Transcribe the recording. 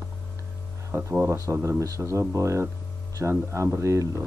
فتوا را صادر می‌سازه باید چند امر.